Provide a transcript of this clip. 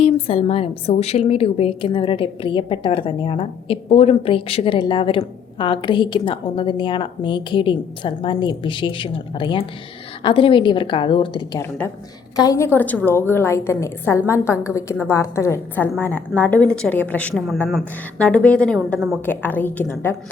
സൽമാനും social media ഉപയോഗിക്കുന്നവരുടെ പ്രിയപ്പെട്ടവർ തന്നെയാണ്. എപ്പോഴും പ്രേക്ഷകരെല്ലാവരും ആഗ്രഹിക്കുന്ന ഒന്ന് തന്നെയാണ് മേഘയുടെയും സൽമാന്റെയും വിശേഷങ്ങൾ അറിയാൻ. അതിനുവേണ്ടി ഇവർ കാതോർത്തിരിക്കാറുണ്ട്. കഴിഞ്ഞ കുറച്ച് വ്ളോഗുകളായി തന്നെ സൽമാൻ പങ്കുവെക്കുന്ന വാർത്തകൾ സൽമാന് നടുവിന് ചെറിയ പ്രശ്നമുണ്ടെന്നും നടുവേദനയുണ്ടെന്നുമൊക്കെ അറിയിക്കുന്നുണ്ട്.